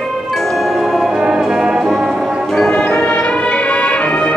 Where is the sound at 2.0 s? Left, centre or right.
Centre.